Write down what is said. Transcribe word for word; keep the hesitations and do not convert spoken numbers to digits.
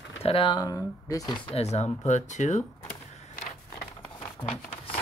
Ta-da! This is example two.